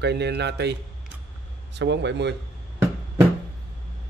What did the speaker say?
Cây Nati 6470.